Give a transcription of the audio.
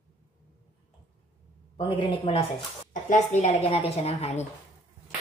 Pomegranate molasses. At lastly, lalagyan natin siya ng honey.